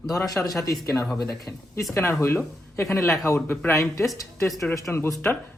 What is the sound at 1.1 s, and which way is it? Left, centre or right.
Speech, left.